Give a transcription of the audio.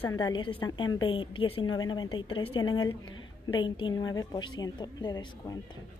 Sandalias están en $19.93, tienen el 29% de descuento.